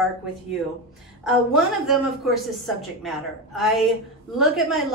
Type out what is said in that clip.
With you. One of them, of course, is subject matter. I look at my